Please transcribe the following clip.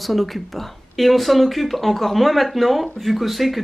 On s'en occupe pas. Et on s'en occupe encore moins maintenant, vu qu'on sait que